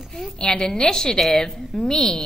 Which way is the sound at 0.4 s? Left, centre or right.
Left.